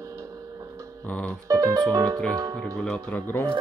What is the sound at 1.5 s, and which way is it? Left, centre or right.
Music, right.